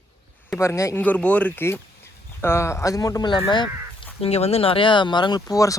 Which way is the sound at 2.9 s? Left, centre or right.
Left.